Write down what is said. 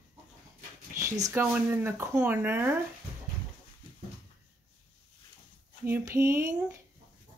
She's going in the corner. You peeing?